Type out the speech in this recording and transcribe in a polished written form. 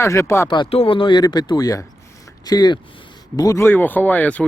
Каже папа, то воно і репетує. Чи блудливо ховає свою.